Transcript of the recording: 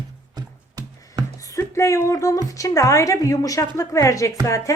Sütle yoğurduğumuz için de ayrı bir yumuşaklık verecek zaten.